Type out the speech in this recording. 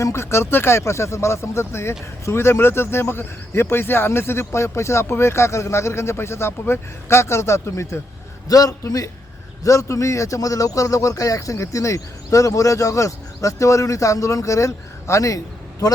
नेमकं करतं काय प्रशासन, मला समजत नाही आहे. सुविधा मिळतच नाही, मग हे पैसे अननेसेसरी पैशाचा अपव्यय का करत, नागरिकांच्या पैशाचा अपव्यय का करतात तुम्ही इथं? जर तुम्ही याच्यामध्ये लवकरात लवकर काही ॲक्शन घेतली नाही तर मोरया जॉगर्स रस्त्यावर येऊन इथं आंदोलन करेल आणि थोड्या.